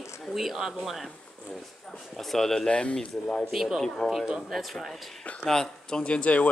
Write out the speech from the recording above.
We are the lamb. Yes. So the lamb is like the people. People, that's right. 那中间这一位。